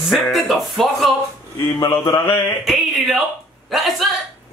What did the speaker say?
Zipped it the fuck up. Y me lo tragué. Ate it up. That's it.